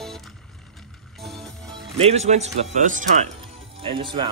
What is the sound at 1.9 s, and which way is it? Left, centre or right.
A man's voice, right.